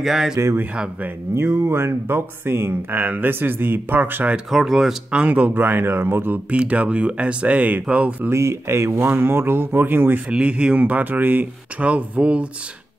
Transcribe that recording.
Guys, today we have a new unboxing, and this is the Parkside cordless angle grinder model PWSA 12 Li A1 model, working with lithium battery, 12 volts,